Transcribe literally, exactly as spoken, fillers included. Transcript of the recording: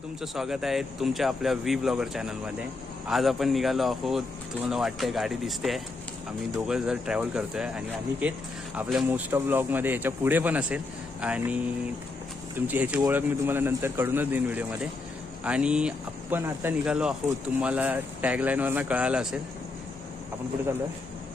तुमचं स्वागत आहे तुमच्या आपल्या we blogger चॅनलमध्ये. आज आपण निघालो आहोत, तुम्हाला वाटतंय गाडी दिसते, आम्ही दोघं जर ट्रॅव्हल करतोय आणि अनिकेत आपल्या मोस्ट ऑफ ब्लॉगमध्ये ह्याच्या पुढे पण असेल आणि तुमची ह्याची ओळख मी तुम्हाला नंतर करूनच देईन व्हिडिओमध्ये. आणि आपण आता निघालो आहोत, तुम्हाला टॅगलाईनवरनं कळालं असेल आपण कुठे चाललो आहे.